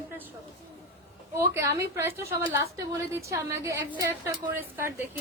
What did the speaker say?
ওকে, আমি প্রাইসটা সবার লাস্টে বলে দিচ্ছি। আমি আগে একটা একটা করে স্কার্ট দেখিয়ে।